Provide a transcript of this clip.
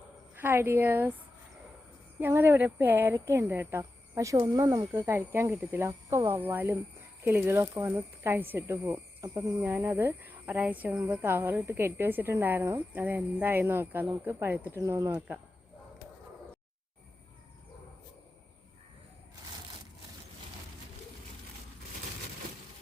Hi dears, ഞങ്ങളുടെ ഇവിടെ പേരയ്ക്ക ഉണ്ട് കേട്ടോ. പക്ഷെ ഒന്നും നമുക്ക് കഴിക്കാൻ കിട്ടത്തില്ല. ഒക്കെ വവ്വാലും കിളികളും ഒക്കെ വന്ന് കഴിച്ചിട്ട് പോകും. അപ്പം ഞാനത് ഒരാഴ്ച മുമ്പ് കവറിട്ട് കെട്ടി വെച്ചിട്ടുണ്ടായിരുന്നു. അതെന്തായി നോക്കാം, നമുക്ക് പഴുത്തിട്ടുണ്ടോ എന്ന് നോക്കാം.